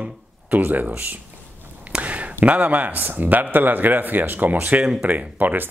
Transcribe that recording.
Tus dedos. Nada más, darte las gracias como siempre por estar.